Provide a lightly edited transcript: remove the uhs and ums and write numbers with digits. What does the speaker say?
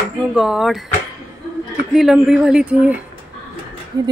ओ God, कितनी लंबी वाली थी ये।